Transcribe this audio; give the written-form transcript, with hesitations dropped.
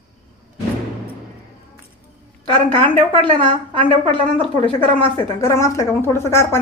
कारण का अंडे उकडले ना, अंडे उकडल्यानंतर थोडेसे गरम असते, तर गरम असले का मग थोडंसं गार पाणी.